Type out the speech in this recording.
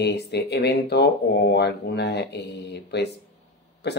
Evento o alguna pues.